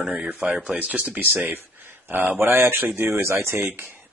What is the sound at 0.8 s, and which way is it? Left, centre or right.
Speech, right.